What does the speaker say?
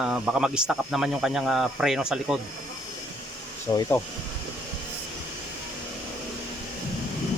Baka mag-stack up naman yung kanyang preno sa likod. So ito.